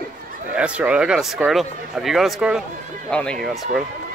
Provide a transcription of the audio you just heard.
Yeah, that's right. I got a Squirtle. Have you got a Squirtle? I don't think you got a Squirtle.